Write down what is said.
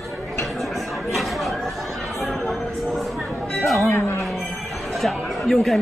ああ、じゃあ4回目。